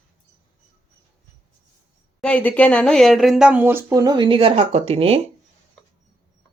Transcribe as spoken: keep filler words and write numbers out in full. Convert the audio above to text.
ಈಗ ಇದಕ್ಕೆ ನಾನು ಎರಡರಿಂದ ಮೂರು ಸ್ಪೂನು ವಿನಿಗರ್ ಹಾಕ್ಕೋತೀನಿ.